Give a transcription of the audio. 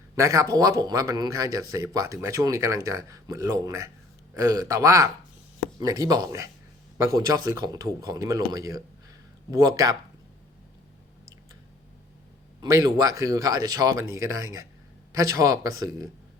นะครับ เพราะว่าผมว่ามันค่อนข้างจะ safe กว่าถึงแม้ช่วงนี้กำลังจะเหมือนลงนะ เออ แต่ว่า อย่างที่บอกไง บางคนชอบซื้อของถูกของที่มันลงมาเยอะ บวกกับ ไม่รู้ว่าคือเขาอาจจะชอบอันนี้ก็ได้ไง ถ้าชอบก็ซื้อ